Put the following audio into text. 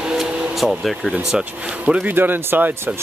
It's all dickered and such. What have you done inside since